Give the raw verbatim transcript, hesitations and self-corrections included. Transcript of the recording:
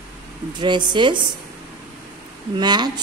Dresses match.